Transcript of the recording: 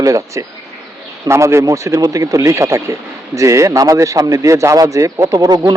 চলে যাচ্ছে। নামাজে মসজিদের মধ্যে কিন্তু লেখা থাকে যে নামাজের সামনে দিয়ে যাওয়া যে কত বড় গুনাহ।